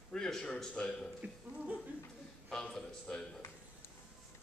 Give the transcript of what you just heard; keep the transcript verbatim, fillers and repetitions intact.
Reassured statement. Confident statement.